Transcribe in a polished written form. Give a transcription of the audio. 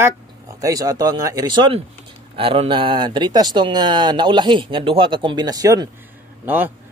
Okay, so ato ang irison aron na dritas tong naulahi nga duha ka kombinasyon, no?